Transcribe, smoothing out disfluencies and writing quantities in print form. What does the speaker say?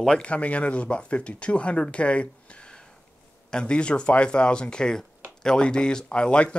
Light coming in it is about 5200K, and these are 5000K LEDs. I like them.